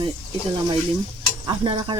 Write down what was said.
এটা লামাইলিম। আপনারা।